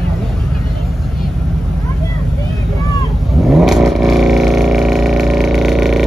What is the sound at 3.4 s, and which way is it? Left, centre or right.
Vehicle, centre.